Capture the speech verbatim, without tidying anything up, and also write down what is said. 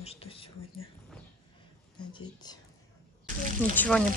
Что сегодня надеть? Ничего не.